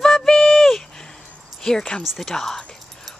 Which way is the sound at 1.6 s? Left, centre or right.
Centre.